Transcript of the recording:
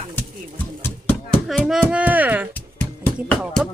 ให้มาหน้า กินข้าวกับ